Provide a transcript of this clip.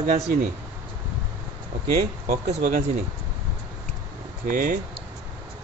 Bahagian sini. Okey, fokus bahagian sini. Okey.